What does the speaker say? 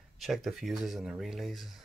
Check the fuses and the relays.